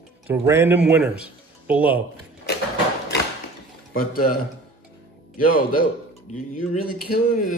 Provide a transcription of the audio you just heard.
To random winners below. But, yo, you're really killing it.